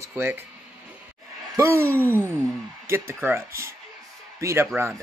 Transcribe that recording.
Quick. Boom! Get the crutch. Beat up Ronda.